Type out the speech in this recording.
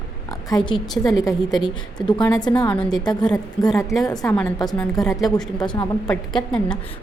खायची इच्छा झाली काहीतरी तर दुकानाचं न आणून देता घरातल्या सामानांपासून आणि घरातल्या गोष्टींपासून आपण पटक्यात त्यांना.